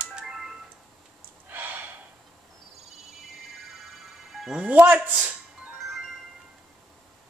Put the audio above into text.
What?